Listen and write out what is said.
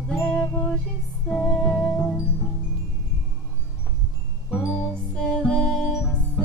Devo dizer, você deve.